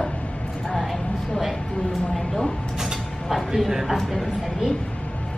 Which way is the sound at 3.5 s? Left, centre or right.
Centre.